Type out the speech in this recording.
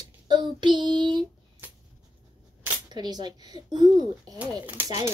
Open. Cody's like, ooh, eggs. I